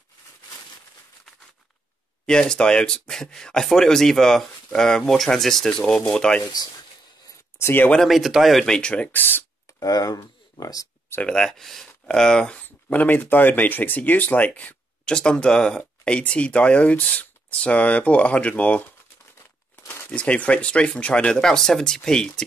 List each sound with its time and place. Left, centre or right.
2.2 s speech: centre
6.4 s speech: left
8.0 s speech: centre
8.6 s speech: centre; by 9.4 s left
9.8 s speech: left
11.2 s speech: centre
12.6 s speech: left
15.1 s speech: centre
20.1 s speech: left